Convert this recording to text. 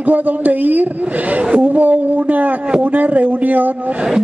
A dónde ir. Hubo una reunión.